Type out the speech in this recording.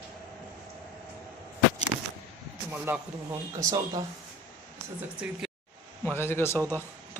तुम्हाला दाखवतो भाऊ कसा होता, कसा चकचकीत. मगाशी कसा होता.